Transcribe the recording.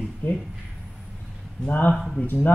Okay. Now,